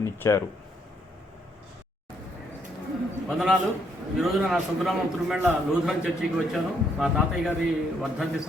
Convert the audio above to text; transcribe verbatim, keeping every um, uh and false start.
ఇచ్చారు. వందనాలు. ఈ రోజున నా స్వగ్రామం తురుమెళ్ళ లూథరన్ చర్చికి వచ్చాను. మా తాతయ్య గారి వర్ధంతి.